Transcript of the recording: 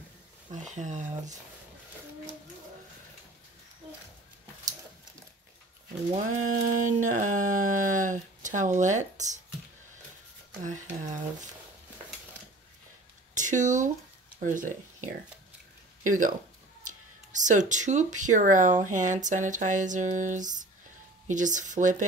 I have one towelette. I have two, where is it? Here. Here we go. So two Purell hand sanitizers. You just flip it.